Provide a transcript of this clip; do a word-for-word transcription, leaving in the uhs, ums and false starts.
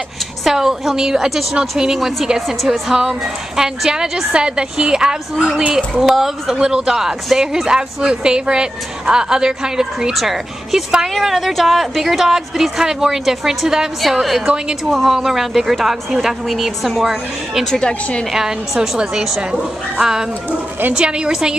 So he'll need additional training once he gets into his home. And Jana just said that he absolutely loves little dogs. They are his absolute favorite uh, other kind of creature. He's fine around other dog, bigger dogs, but he's kind of more indifferent to them. So Yeah. going into a home around bigger dogs, he would definitely need some more introduction and socialization. Um, and Jana, you were saying you